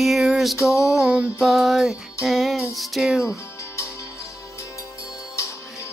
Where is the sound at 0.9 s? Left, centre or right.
Centre.